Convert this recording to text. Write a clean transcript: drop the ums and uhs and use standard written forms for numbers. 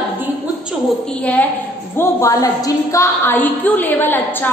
लब्धि उच्च होती है, वो बालक जिनका आईक्यू लेवल अच्छा।